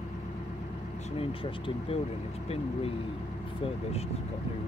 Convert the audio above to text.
It's an interesting building. It's been refurbished, it's got new